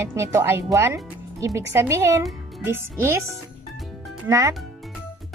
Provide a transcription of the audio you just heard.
Nito ay 1. Ibig sabihin, this is not.